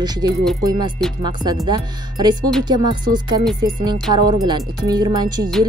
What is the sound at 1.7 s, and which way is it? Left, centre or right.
Speech, centre.